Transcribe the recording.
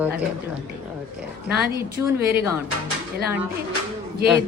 అవి ఉంటాయి. నాది ట్యూన్ వేరేగా ఉంటుంది. ఎలా అంటే జే.